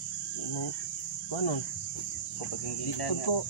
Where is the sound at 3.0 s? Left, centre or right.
Left.